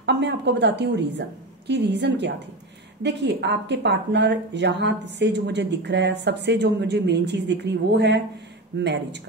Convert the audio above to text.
अब मैं आपको बताती हूँ रीजन कि रीजन क्या थे। देखिए, आपके पार्टनर यहाँ से जो मुझे दिख रहा है, सबसे जो मुझे मेन चीज दिख रही वो है मैरिज का।